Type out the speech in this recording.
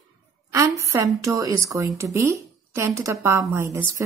And femto is going to be 10 to the power minus